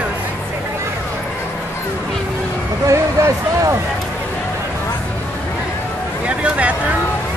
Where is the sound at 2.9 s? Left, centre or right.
Right.